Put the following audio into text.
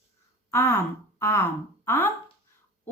Ам, ам, ам.